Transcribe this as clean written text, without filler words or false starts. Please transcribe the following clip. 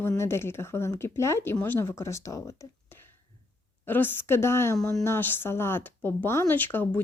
Вони декілька хвилин киплять і можна використовувати. Розкидаємо наш салат по баночках.